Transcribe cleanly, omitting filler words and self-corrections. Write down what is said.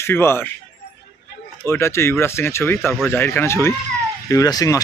Fever, ওইটা হচ্ছে যুবরাজ সিংয়ের ছবি, তারপরে জাহির খানের ছবি। যুবরাজ সিং।